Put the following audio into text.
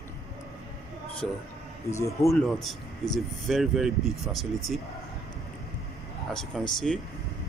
So it's a whole lot. It's a very, very big facility, as you can see.